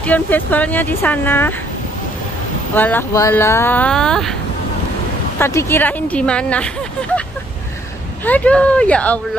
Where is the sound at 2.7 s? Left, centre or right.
Centre.